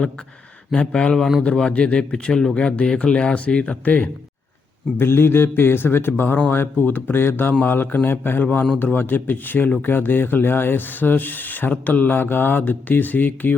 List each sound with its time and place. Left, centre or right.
0.7 s speech: left
4.9 s a man's voice: left